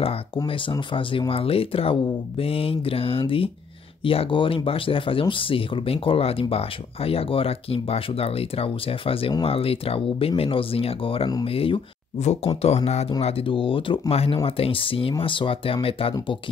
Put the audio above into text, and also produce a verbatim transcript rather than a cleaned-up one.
Lá, começando a fazer uma letra U bem grande. E agora embaixo você vai fazer um círculo bem colado embaixo. Aí agora aqui embaixo da letra U você vai fazer uma letra U bem menorzinha agora no meio. Vou contornar de um lado e do outro, mas não até em cima, só até a metade um pouquinho.